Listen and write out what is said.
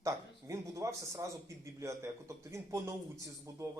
Так, він будувався сразу під бібліотеку, тобто він по науці збудований.